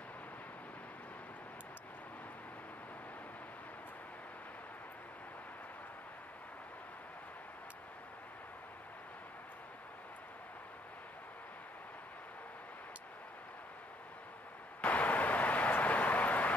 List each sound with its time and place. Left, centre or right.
14.8 s vehicle: left